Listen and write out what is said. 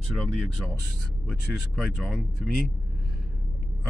Around the exhaust, which is quite wrong to me.